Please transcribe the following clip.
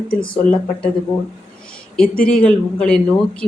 சொல்லப்பட்டது போல், எதிரிகள் உங்களை நோக்கி.